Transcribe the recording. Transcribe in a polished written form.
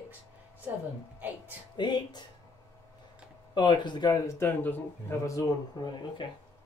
6, 7, 8. 8? Oh, because the guy that's down doesn't have a zone. Right, okay.